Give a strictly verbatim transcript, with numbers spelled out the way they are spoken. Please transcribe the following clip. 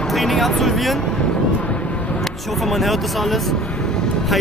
Training absolvieren. Ich hoffe, man hört das alles.